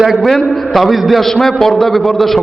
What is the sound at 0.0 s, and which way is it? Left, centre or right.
A man's voice, centre.